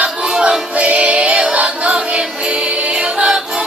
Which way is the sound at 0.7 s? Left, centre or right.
Right.